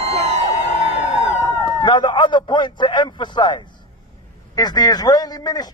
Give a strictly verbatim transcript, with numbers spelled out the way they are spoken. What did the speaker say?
Now, the other point to emphasize is the Israeli ministry.